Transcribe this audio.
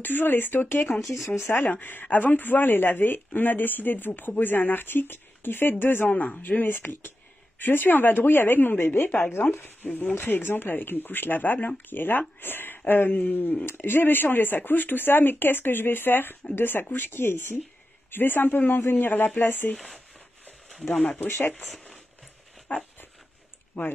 Toujours les stocker quand ils sont sales avant de pouvoir les laver. On a décidé de vous proposer un article qui fait deux en un. Je m'explique. Je suis en vadrouille avec mon bébé, par exemple. Je vais vous montrer l'exemple avec une couche lavable, hein, qui est là. J'ai changé sa couche, tout ça, mais qu'est-ce que je vais faire de sa couche qui est ici? Je vais simplement venir la placer dans ma pochette. Hop, voilà.